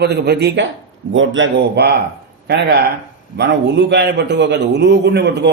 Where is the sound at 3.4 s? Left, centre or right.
Right.